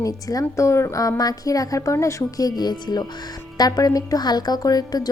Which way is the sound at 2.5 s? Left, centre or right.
Left.